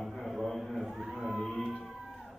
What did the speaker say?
2555 นี้